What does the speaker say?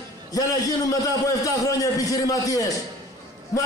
για να γίνουν μετά από 7 χρόνια επιχειρηματίες.